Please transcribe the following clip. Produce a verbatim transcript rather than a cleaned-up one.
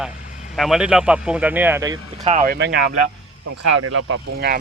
แต่เมื่อที่เราปรับปรุงตอนเนี้ยได้ข้าวเห็นไหมงามแล้วตรงข้าวเนี่ยเราปรับปรุงงาม